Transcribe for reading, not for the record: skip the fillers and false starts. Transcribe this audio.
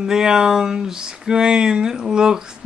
The screen looks